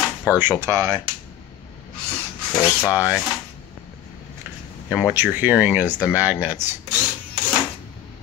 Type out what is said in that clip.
Partial tie, full tie. And what you're hearing is the magnets.